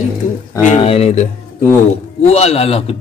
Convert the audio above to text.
Nah, ini tuh. Tuh, walah.